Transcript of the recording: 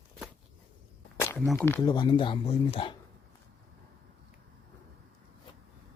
웬만큼 둘러봤는데 안 보입니다.